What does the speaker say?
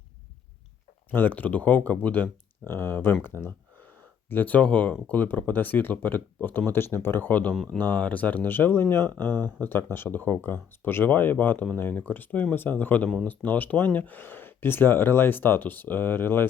Електродуховка буде вимкнена. Для цього, коли пропаде світло перед автоматичним переходом на резервне живлення, ось так наша духовка споживає, багато ми нею не користуємося. Заходимо в налаштування. Після Relay Status. Relay.